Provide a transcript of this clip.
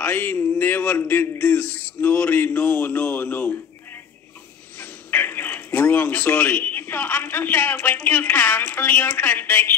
I never did this. No, no, no, no. Wrong, sorry. Okay, so I'm just going to cancel your transaction.